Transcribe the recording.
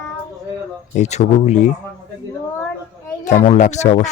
এই ছবিগুলি কেমন লাগছে অবশ্যই।